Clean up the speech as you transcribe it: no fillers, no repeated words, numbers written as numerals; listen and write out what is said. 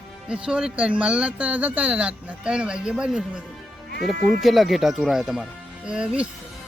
એ ચોરી કરીને માલ જતા રહ્યા. રાતના 3 વાગે બન્યું છે બધું. એટલે કુલ કેટલા ઘેટા ચોરાયા તમારા? એ 20.